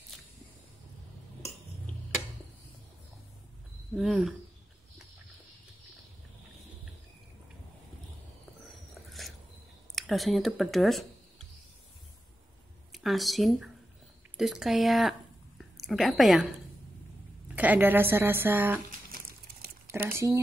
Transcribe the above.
Rasanya tuh pedas, asin, terus kayak ada apa ya? Kayak ada rasa-rasa terasinya.